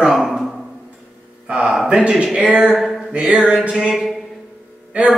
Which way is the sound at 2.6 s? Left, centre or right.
Centre.